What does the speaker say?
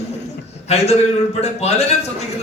ഹൈദരലി ഉൾപ്പെടെ പലരും ശ്രദ്ധിക്കുന്നു.